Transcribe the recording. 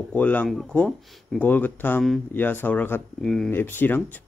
Goalrangko gol 3 ia Sauraghat FC-rang